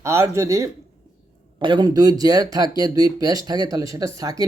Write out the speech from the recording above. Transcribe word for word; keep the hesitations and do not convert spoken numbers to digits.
আর যদি এরকম দুই জের থাকে, দুই পেশ থাকে, তাহলে সেটা সাকিন।